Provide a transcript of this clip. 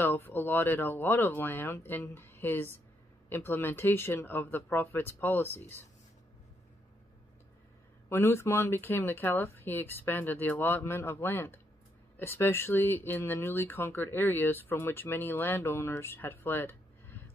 Allotted a lot of land in his implementation of the Prophet's policies. When Uthman became the caliph, he expanded the allotment of land, especially in the newly conquered areas from which many landowners had fled.